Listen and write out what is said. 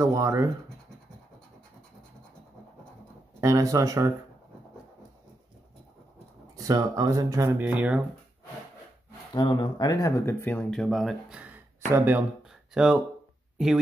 The water, and I saw a shark. So I wasn't trying to be a hero. I don't know. I didn't have a good feeling too about it. So I bailed. So here we